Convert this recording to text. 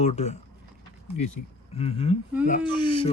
Easy.